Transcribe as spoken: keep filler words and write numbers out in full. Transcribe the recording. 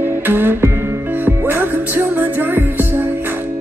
Welcome to my dark side.